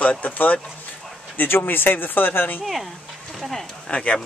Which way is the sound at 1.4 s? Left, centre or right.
Left.